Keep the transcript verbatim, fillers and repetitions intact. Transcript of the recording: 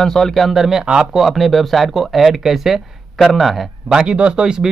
Console के अंदर में आपको अपने वेबसाइट को ऐड कैसे करना है। बाकी दोस्तों इस।